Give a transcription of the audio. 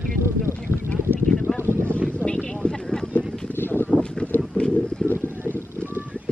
You're not thinking about speaking.